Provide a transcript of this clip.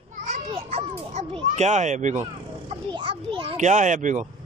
क्या है अभी को? क्या है अभी को?